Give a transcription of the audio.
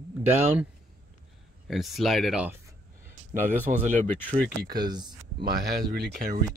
Down and slide it off. Now this one's a little bit tricky because my hands really can't reach.